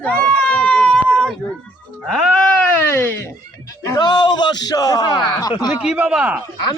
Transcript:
এই, এটাও বাদশা। তুমি কি বাবা? আমি।